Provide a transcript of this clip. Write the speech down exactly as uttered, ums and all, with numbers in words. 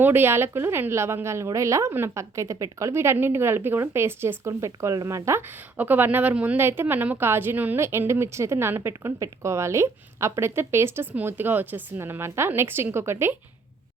మూడు యాలకులు, రెండు లవంగాలను కూడా ఇలా మనం పక్కకైతే పెట్టుకోవాలి. వీటన్నింటిని కూడా కలిపి కూడా పేస్ట్ చేసుకొని పెట్టుకోవాలన్నమాట. ఒక వన్ అవర్ ముందు అయితే మనము కాజు నుండి ఎండుమిర్చిని అయితే నానబెట్టుకొని పెట్టుకోవాలి. అప్పుడైతే పేస్ట్ స్మూత్గా వచ్చేస్తుంది అనమాట. నెక్స్ట్ ఇంకొకటి.